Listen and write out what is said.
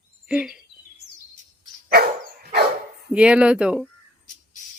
गेलो तो.